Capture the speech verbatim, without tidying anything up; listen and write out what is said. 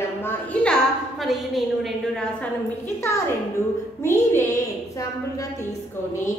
అమ్మ. ఇలా మరి నేను రెండు రాశాను, మిగతా రెండు మీరే ఎగ్జాంపుల్గా తీసుకొని.